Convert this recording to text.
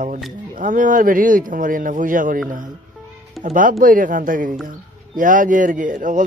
আমি আমার বেটিরে দিতাম পারি না, পয়সা কড়ি নাই। আর বাপ ভাইরে কান থাকি দিতাম? ইয়া গের গের, অকল।